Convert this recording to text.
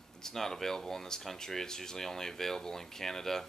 It's not available in this country. It's usually only available in Canada.